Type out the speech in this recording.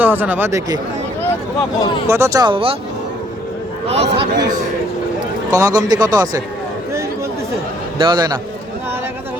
আছে না বা দেখি কত চাও বাবা? কমা কমতি কত আছে? দেওয়া যায় না।